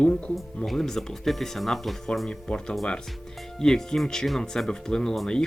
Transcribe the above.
Думку, могли б запуститися на платформі Portalverse, і яким чином це би вплинуло на їх.